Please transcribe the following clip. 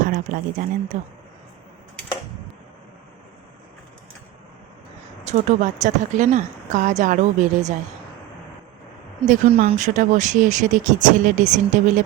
খারাপ লাগে জানেন তো। ছোট বাচ্চা থাকলে না কাজ আরও বেড়ে যায়। দেখুন মাংসটা বসিয়ে এসে দেখি ছেলে ড্রেসিং টেবিলে।